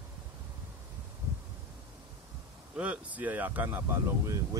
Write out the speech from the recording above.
See ya kind of ballon wey.